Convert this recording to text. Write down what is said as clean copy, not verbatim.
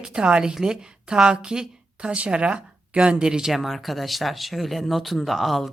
Talihli Taki Taşar'a göndereceğim arkadaşlar. Şöyle notunu da aldım.